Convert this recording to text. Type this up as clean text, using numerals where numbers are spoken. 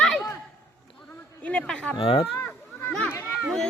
আর।